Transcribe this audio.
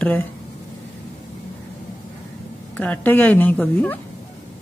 रहे, काटेगा ही नहीं कभी।